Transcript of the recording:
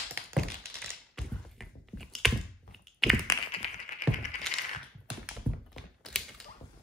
(no speech)